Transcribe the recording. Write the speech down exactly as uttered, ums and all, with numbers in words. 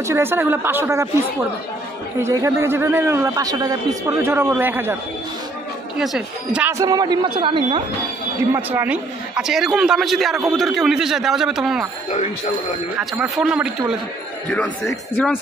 হচ্ছে রেসার, এগুলো পাঁচশো টাকা পিস পড়বে। এই যে এখান থেকে যেটা নেবেন ওগুলো পাঁচশো টাকা পিস পড়বে, জোড়া পড়বে এক হাজার। ঠিক আছে, যা আছে মামা ডিম মাছ রানিং না? ডিম মাছ রানিং। আচ্ছা, এরকম দামে যদি আরো কবুতর কেউ নিতে চায় দেওয়া যাবে তো মামা? ইনশাল্লাহ দেওয়া যাবে। আচ্ছা, আমার ফোন নাম্বার একটু বলে দেন। Zero one six zero one.